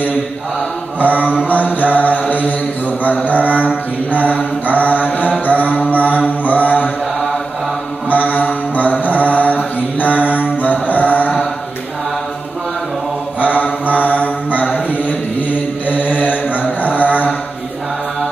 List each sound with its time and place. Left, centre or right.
1.0 s mantra: left
3.0 s music: left
4.1 s mantra: left
8.1 s mantra: left
14.0 s mantra: left